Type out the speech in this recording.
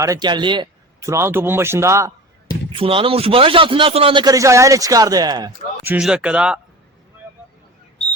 İşaret geldi. Tuna'nın topun başında. Tuna'nın vuruşu baraj altından son anda kaleci ayağıyla çıkardı. 3. dakikada.